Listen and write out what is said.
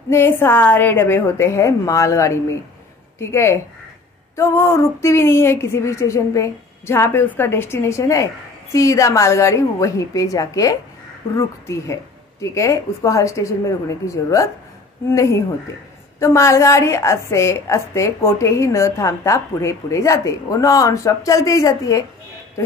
इतने सारे डब्बे होते हैं मालगाड़ी में, ठीक है। तो वो रुकती भी नहीं है किसी भी स्टेशन पे, जहाँ पे उसका डेस्टिनेशन है सीधा मालगाड़ी वहीं पे जाके रुकती है, ठीक है। उसको हर स्टेशन में रुकने की जरूरत नहीं होती। तो मालगाडी असते कोठेही न थांबता पुढे पुढे जाते, वो नॉन स्टॉप चलते ही जाती है। तो।